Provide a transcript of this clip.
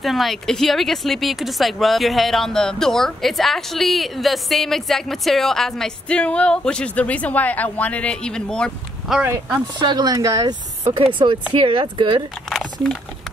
Then like if you ever get sleepy, you could just like rub your head on the door. It's actually the same exact material as my steering wheel, which is the reason why I wanted it even more. All right, I'm struggling, guys. Okay, so it's here, that's good. See?